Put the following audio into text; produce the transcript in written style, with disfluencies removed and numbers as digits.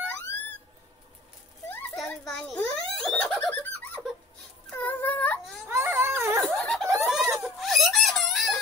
Chubby Bunny.